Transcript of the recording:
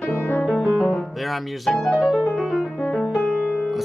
There I'm using a